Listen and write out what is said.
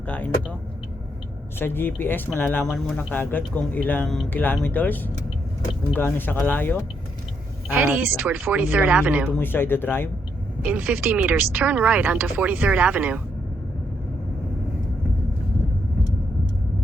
Pagkain na to. Sa GPS, malalaman mo na kagad kung ilang kilometers, kung gaano siya kalayo. Head east toward 43rd Kung ilang Avenue. minuto mo siya i-drive. In 50 meters, turn right onto 43rd Avenue.